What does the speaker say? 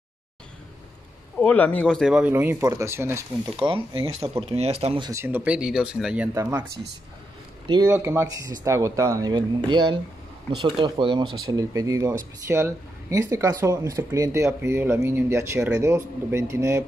Hola amigos de babylonimportaciones.com, en esta oportunidad estamos haciendo pedidos en la llanta Maxxis. Debido a que Maxxis está agotada a nivel mundial, nosotros podemos hacerle el pedido especial. En este caso, nuestro cliente ha pedido la Minion DHR2 29.